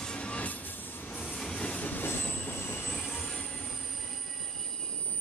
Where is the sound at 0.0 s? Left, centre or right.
Left.